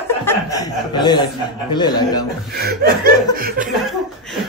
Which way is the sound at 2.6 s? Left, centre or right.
Right.